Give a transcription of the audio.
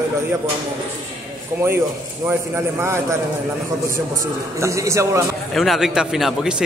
De los días podamos, como digo, 9 finales más, estar en la mejor posición posible. Es una recta final, ¿por qué se